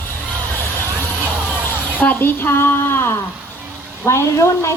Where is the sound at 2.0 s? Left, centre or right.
Left.